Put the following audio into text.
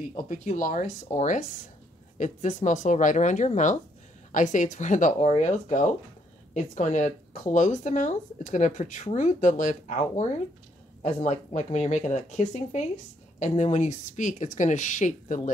The orbicularis oris. It's this muscle right around your mouth. I say it's where the Oreos go. It's going to close the mouth. It's going to protrude the lip outward, as in like when you're making a kissing face. And then when you speak, it's going to shape the lip.